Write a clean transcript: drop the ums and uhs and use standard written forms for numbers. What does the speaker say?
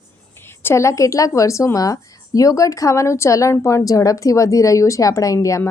છેલ્લા કેટલાક વર્ષોમાં યોગર્ટ ખાવાનું ચલણ પણ ઝડપથી વધી રહ્યું છે આપણા ઇન્ડિયામાં.